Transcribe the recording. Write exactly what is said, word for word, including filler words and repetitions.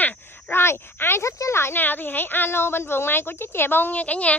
Rồi, ai thích cái loại nào thì hãy alo bên vườn mai của Chích Chè Bông nha cả nhà.